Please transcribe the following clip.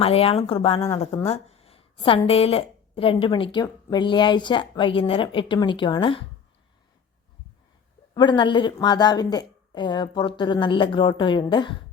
മലയാളം കുർബാന നടക്കുന്നത് സൺഡേയിൽ 2 മണിക്കും വെള്ളിയാഴ്ച വൈകുന്നേരം 8 മണിക്കുമാണ്. ഇവിടെ നല്ലൊരു മാതാവിന്റെ പുറത്തൊരു നല്ല ഗ്രോട്ടോയുണ്ട്.